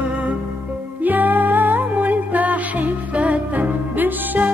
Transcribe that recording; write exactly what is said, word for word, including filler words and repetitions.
يا ملتحفة بالشمس.